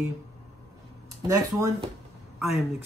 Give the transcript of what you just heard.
Next one, I am